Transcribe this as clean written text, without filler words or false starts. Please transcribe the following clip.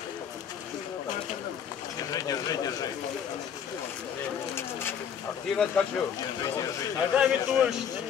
Держи, держи, держи. Активно скачу. Держи, держи. Ногами туловище.